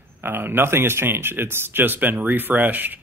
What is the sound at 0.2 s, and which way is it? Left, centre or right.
Speech, right.